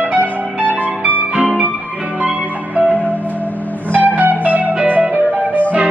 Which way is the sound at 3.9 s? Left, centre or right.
Right.